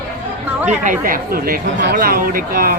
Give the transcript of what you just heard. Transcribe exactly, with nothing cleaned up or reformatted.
มีใครแสบสุดเลยเขาเมาส์เราในกอง